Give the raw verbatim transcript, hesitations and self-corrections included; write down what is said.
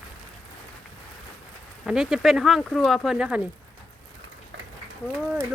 อันนี้จะเป็นห้องครัวเพิ่นนะคะนี่ โอ้ย